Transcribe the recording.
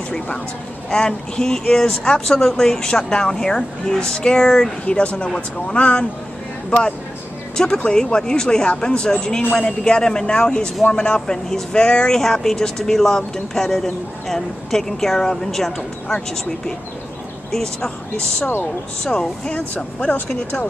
3 pounds. And he is absolutely shut down here. He's scared. He doesn't know what's going on. But typically, what usually happens, Janine went in to get him, and now he's warming up, and he's very happy just to be loved and petted and taken care of and gentled. Aren't you, sweet pea? He's so, so handsome. What else can you tell?